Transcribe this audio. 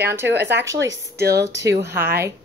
Down to is actually still too high.